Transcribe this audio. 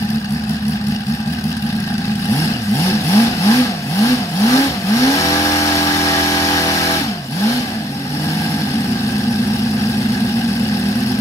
(no speech)